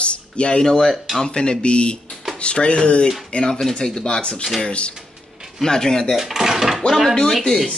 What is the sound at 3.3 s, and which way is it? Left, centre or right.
A man's voice, left.